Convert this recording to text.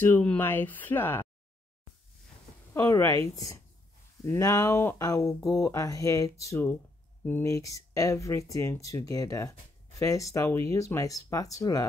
To my flour. All right, now I will go ahead to mix everything together. First, I will use my spatula.